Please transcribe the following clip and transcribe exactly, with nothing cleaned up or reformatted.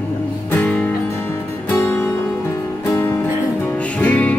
She